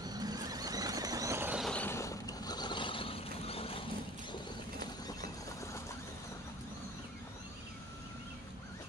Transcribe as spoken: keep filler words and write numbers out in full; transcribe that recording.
(no speech)